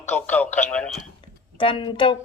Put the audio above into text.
99 กันไว้นะ กัน